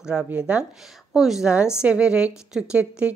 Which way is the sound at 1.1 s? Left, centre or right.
Centre.